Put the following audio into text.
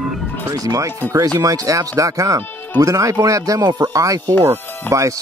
Crazy Mike from CrazyMikesApps.com with an iPhone app demo for i4 by